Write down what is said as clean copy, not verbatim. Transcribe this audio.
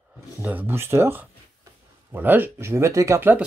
9 boosters. Voilà, je vais mettre les cartes là parce